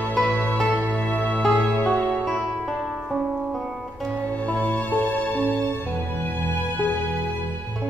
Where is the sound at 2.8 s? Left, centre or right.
Centre.